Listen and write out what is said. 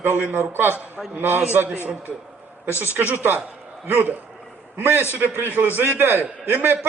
Дали на руках на задні фронти. Я ще скажу так, люди, ми сюди приїхали за ідею, і ми.